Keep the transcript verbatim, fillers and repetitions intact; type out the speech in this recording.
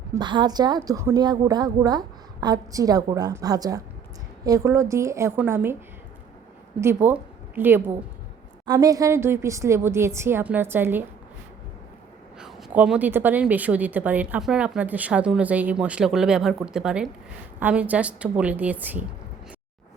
ভাজা ধনিয়া গুঁড়া গুঁড়া আর জিরা গুঁড়া ভাজা, এগুলো দিয়ে এখন আমি দিব লেবু। আমি এখানে দুই পিস লেবু দিয়েছি, আপনারা চাইলে কমও দিতে পারেন, বেশিও দিতে পারেন। আপনারা আপনাদের স্বাদ অনুযায়ী এই মশলাগুলো ব্যবহার করতে পারেন, আমি জাস্ট বলে দিয়েছি।